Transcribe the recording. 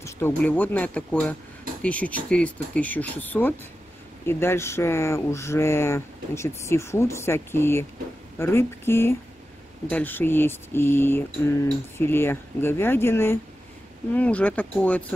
Что углеводное такое, 1400-1600. И дальше уже, значит, seafood, всякие рыбки. Дальше есть и филе говядины. Ну, уже такое.